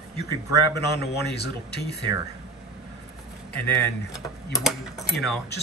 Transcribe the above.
You could grab it onto one of these little teeth here, and then you wouldn't, you know, just